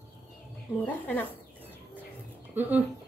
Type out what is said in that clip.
Murah, enak.